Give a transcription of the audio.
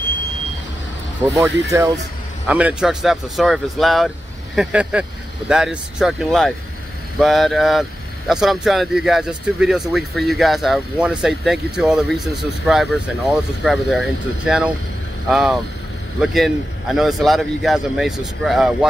For more details, I'm in a truck stop, so sorry if it's loud, but that is trucking life. But that's what I'm trying to do, guys. Just 2 videos a week for you guys. I want to say thank you to all the recent subscribers and all the subscribers that are into the channel. I know there's a lot of you guys that may subscribe, watch.